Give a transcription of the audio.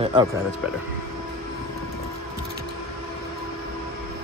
Okay, that's better.